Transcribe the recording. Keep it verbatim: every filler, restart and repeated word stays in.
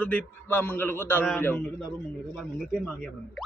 भी मंगल को दारू पिलाओ। मंगल को दारू, मंगल को बार मंगल के मांगे अपने।